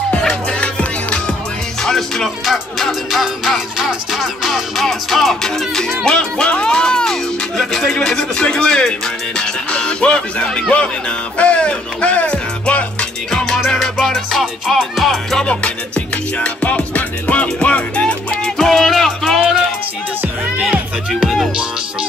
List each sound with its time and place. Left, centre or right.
0.3 s music: centre
13.7 s music: centre
15.3 s music: centre